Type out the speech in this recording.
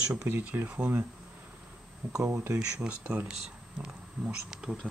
Чтобы эти телефоны у кого-то еще остались. Может, кто-то.